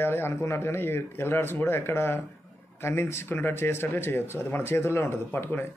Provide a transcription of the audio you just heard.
అనుకున్నట్టుగానే ఈ ఎల్రాడ్స్ కూడా ఎక్కడ ఖండించుకునేటట్టు చేసేటట్టుగా చేయొచ్చు. అది మన చేతుల్లో ఉంటుంది పట్టుకునే.